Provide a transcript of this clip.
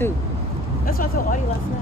That's what I told Audie last night.